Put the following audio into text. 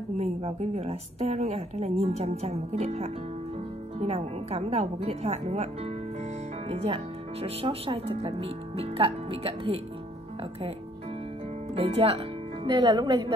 Của mình vào cái việc là staring at, hay là nhìn chằm chằm vào cái điện thoại, như nào cũng cắm đầu vào cái điện thoại, đúng không ạ? Đấy chưa? So short sighted là bị cận thị. Ok. Đấy chưa? Nên là lúc này chúng ta.